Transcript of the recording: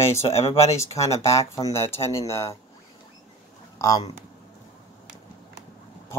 Okay, so everybody's kind of back from the attending the